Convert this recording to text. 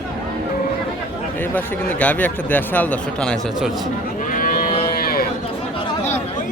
এই পাশে কিন্তু গাভি একটা দেশাল দর্শক টানা হিসেবে চলছে।